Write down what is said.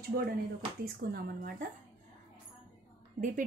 Board అనేది ఒకటి తీసుకుందాం అనమాట. డిపి.